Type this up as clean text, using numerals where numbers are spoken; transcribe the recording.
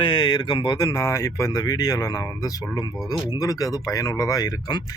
இருக்கும்போது நான் இப்போ இந்த வீடியோவில் நான் வந்து சொல்லும்போது உங்களுக்கு அது பயனுள்ளதாக இருக்கும்.